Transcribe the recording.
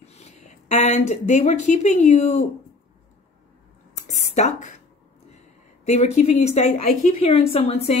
And they were keeping you stuck. They were keeping you stuck. I keep hearing someone saying,